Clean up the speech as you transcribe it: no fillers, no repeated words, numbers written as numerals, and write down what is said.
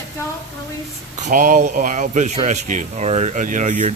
Don't release. Call Oilfish Rescue or you know, your